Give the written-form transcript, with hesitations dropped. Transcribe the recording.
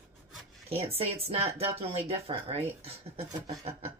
Can't say it's not definitely different, right?